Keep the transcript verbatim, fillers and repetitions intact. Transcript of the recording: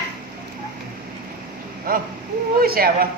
เอ้าอุ้ยแซ่บว่ะ